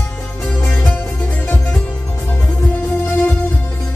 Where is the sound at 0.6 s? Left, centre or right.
Left.